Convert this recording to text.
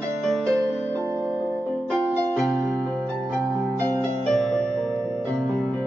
(no speech)